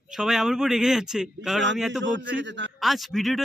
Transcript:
সবাই আমার উপর রেগে যাচ্ছে কারণ আমি এত বকছি। আজ ভিডিওটা।